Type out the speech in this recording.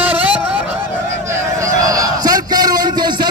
ಸರ್ಕಾರವಂತೆ.